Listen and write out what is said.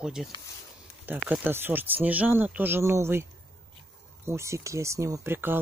Ходит. Так, это сорт Снежана, тоже новый. Усики я с него прикалываю.